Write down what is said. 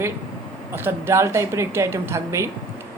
অর্থাৎ ডাল টাইপের একটি আইটেম থাকবেই।